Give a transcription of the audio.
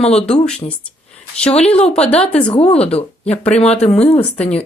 Малодушність, що воліла упадати з голоду, як приймати милостиню.